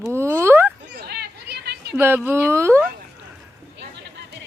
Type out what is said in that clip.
Babu, Babu.